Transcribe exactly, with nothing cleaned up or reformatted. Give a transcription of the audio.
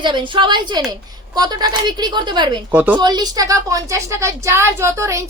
যাবেন, সবাই চেনেন। কত টাকা বিক্রি করতে পারবেন? কত? চল্লিশ টাকা, পঞ্চাশ টাকা, যার যত রেঞ্জ।